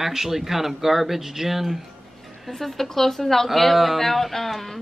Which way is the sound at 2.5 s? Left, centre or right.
Centre.